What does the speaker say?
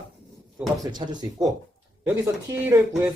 요 값을 찾을 수 있고 여기서 t를 구해서.